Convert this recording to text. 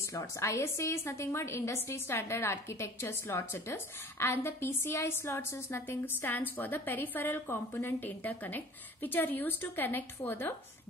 Slots. ISA is nothing but industry standard architecture slots it is, and the PCI slots is nothing, stands for the peripheral component interconnect, which are used to connect for the